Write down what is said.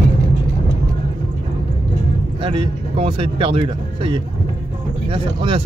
Allez, on commence à être perdu là, ça y est. On est à